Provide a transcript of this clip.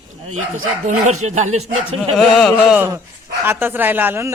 एकच 2 वर्ष झालेच ना. हो, आताच राहायला आलो ना.